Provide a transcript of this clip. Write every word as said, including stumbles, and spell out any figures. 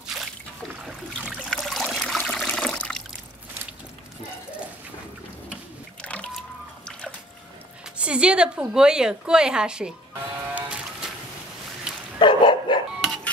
洗净的蒲公英过一下水。